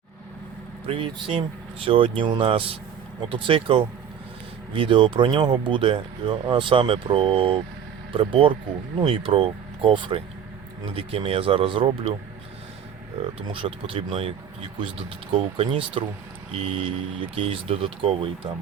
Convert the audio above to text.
Привіт всім! Сьогодні у нас мотоцикл. Відео про нього буде, а саме про приборку, ну і про кофри, над якими я зараз роблю. Тому що потрібно якусь додаткову каністру і якийсь додатковий там.